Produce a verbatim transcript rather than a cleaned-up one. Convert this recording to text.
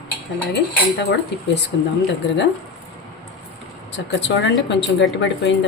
అలాగే అంతా కూడా తిప్పేసుకుందాం దగ్గరగా. చక్కగా చూడండి, కొంచెం గట్టిపడిపోయింది.